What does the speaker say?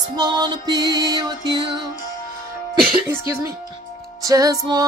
Wanna be with you. Excuse me. Just want.